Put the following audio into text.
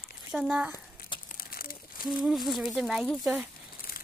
We've done that. We did Maggie's.